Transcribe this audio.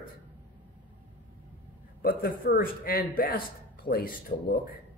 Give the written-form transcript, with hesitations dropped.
But the first and best place to look